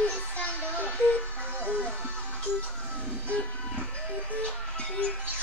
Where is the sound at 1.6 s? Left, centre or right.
Left.